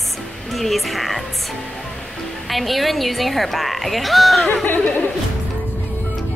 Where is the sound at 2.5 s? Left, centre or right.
Centre.